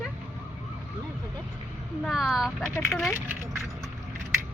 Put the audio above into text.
না, প্যাকেট তো নেই।